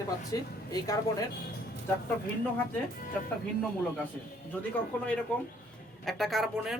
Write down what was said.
পাচ্ছি এই কার্বনের চারটা ভিন্ন হাতে চারটা ভিন্ন মূলক আছে। যদি কখনো এরকম একটা কার্বনের